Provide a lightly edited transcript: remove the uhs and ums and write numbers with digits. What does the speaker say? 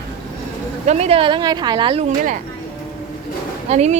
ก็ไม่เดินแล้วไงถ่ายร้านลุงนี่แหละ อันนี้มี